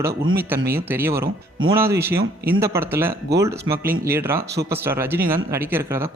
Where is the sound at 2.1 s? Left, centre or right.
Right.